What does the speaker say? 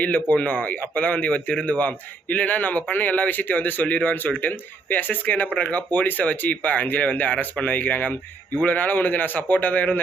ஜெயிலில் போடணும், அப்போ தான் வந்து இவ திருந்துவா, இல்லைன்னா நம்ம பண்ண எல்லா விஷயத்தையும் வந்து சொல்லிடுவான்னு சொல்லிட்டு இப்போ எஸ்எஸ்கே என்ன பண்ணுறாங்க, போலீஸை வச்சு இப்போ அஞ்சலி வந்து அரெஸ்ட் பண்ண வைக்கிறாங்க. இவ்வளோ நாளாக உனக்கு நான் சப்போர்ட்டாக தான் இருந்தேன்.